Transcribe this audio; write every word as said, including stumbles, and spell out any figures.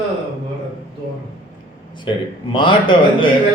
மாட தோரம். சரி, மாட்டை வந்து.